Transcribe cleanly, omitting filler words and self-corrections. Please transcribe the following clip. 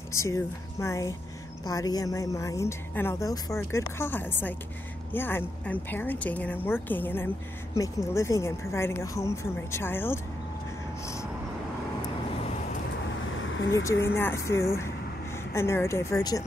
to my body and my mind. And although for a good cause, like, yeah, I'm parenting and I'm working and I'm making a living and providing a home for my child. When you're doing that through a neurodivergent